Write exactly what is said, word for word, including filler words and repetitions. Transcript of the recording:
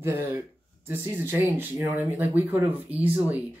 The, the season changed, you know what I mean? Like, we could have easily